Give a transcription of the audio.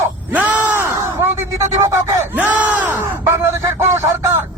না। কোনদিন দিতে দিব কাউকে? না। বাংলাদেশের কোন সরকার।